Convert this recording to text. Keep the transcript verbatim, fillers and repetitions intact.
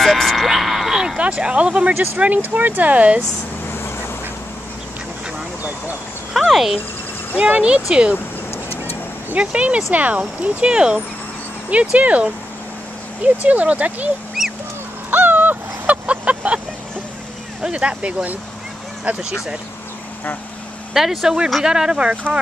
Subscribe. Oh my gosh, all of them are just running towards us. We're surrounded by ducks. Hi. You're on YouTube. You're famous now. You too. You too. You too, little ducky. Oh! Look at that big one. That's what she said. Huh. That is so weird. We got out of our car.